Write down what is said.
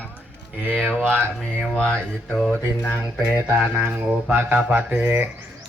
เอวะเมวะ อิโต ทินนัง เปตานัง อุปะกัปปะติ